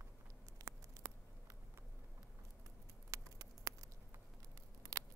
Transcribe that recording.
(no speech)